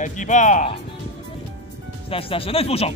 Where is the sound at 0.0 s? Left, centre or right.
Left.